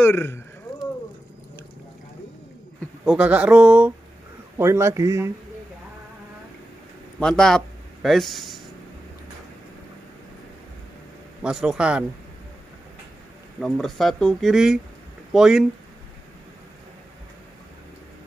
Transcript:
Oh, Kakak Ro, poin lagi. Mantap, guys. Mas Rohan. Nomor 1 kiri, poin.